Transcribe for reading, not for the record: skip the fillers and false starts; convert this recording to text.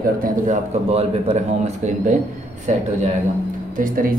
करते हैं तो जो आपका वॉलपेपर है होम स्क्रीन पे सेट हो जाएगा। तो इस तरीके।